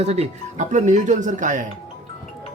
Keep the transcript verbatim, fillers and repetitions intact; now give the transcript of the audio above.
साठी आपलं नियोजन सर काय आहे?